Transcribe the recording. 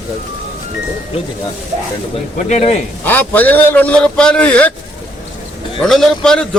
15,200 రూపాయలు, 200 రూపాయలు.